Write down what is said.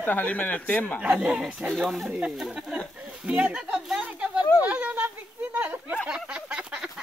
Salirme del tema. Aléjese, hombre. Fíjate, compadre, que por tirarse una piscina.